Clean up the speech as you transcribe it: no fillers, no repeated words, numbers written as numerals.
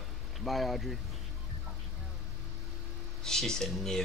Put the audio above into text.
Bye, Audrey. She said no.